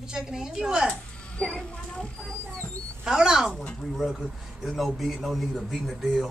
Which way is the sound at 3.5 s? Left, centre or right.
Centre.